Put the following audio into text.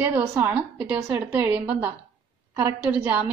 പിറ്റേ ദിവസമാണ്. പിറ്റേ ദിവസം എടുത്തു കഴിയുമ്പോൾ എന്താ കറക്റ്റ് ഒരു ജാമിന്റെ.